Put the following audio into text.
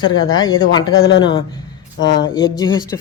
కదా, ఏదో వంటగదిలోను ఎగ్జిస్ట్.